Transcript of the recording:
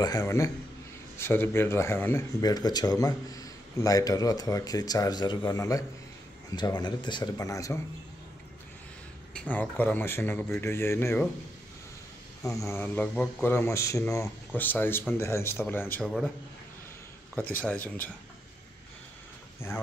राख्यो भने, यसरी बेड राख्यो भने बेडको छेउमा लाइटहरू अथवा केही चार्जहरू गर्नलाई हुन्छ भनेर त्यसरी बनाएको छौँ। अब कोरा मसिनोको भिडियो यही नै हो। लगभग कोरा मसिनोको साइज पनि देखाइदिन्छु तपाईँलाई यहाँ छेउबाट कति साइज हुन्छ। यहाँ।